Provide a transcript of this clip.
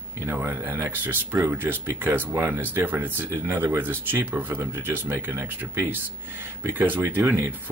You know, an extra sprue just because one is different. It's, in other words, it's cheaper for them to just make an extra piece, because we do need